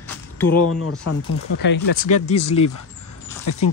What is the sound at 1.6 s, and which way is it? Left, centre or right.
Speech, left.